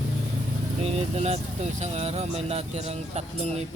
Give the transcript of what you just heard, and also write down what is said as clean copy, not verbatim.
Prinit na natin itong isang araw, may natirang tatlong ngipin.